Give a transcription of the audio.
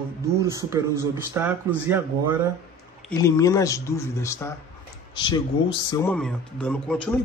Duro, superou os obstáculos e agora elimina as dúvidas, tá? Chegou o seu momento, dando continuidade.